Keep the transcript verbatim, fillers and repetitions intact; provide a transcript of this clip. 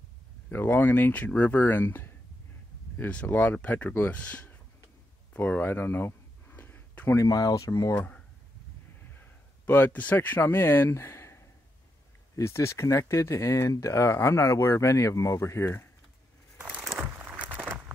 They're along an ancient river, and there's a lot of petroglyphs for, I don't know, twenty miles or more. But the section I'm in is disconnected, and uh, I'm not aware of any of them over here.